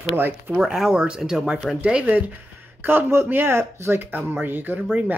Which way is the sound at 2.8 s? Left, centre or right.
Right.